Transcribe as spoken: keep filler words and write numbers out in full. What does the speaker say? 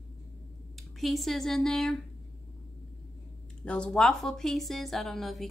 Pieces in there. Those waffle pieces. I don't know if you